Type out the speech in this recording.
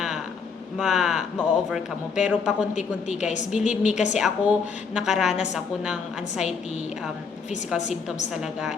Ma-overcome mo. Pero pakunti-kunti, guys. Believe me, kasi ako, nakaranas ako ng anxiety, physical symptoms talaga.